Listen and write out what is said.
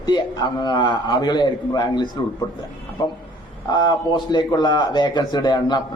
ആളുകളെ ആയിരിക്കും റാങ്ക് ലിസ്റ്റിൽ ഉൾപ്പെടുത്തുക. അപ്പം ആ പോസ്റ്റിലേക്കുള്ള വേക്കൻസിയുടെ എണ്ണം.